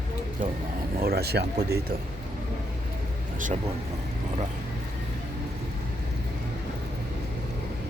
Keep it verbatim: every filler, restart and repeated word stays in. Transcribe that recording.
Ito, mga mura shampoo dito. Sabon, oh, mura.